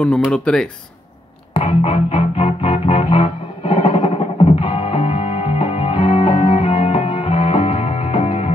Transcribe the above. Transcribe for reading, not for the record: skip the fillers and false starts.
Número 3.